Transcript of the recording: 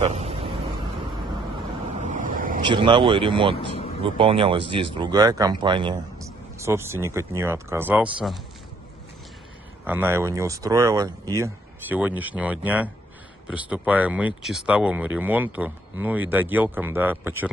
Черновой ремонт выполняла здесь другая компания. Собственник от нее отказался. Она его не устроила. И с сегодняшнего дня приступаем мы к чистовому ремонту, ну и доделкам, да, по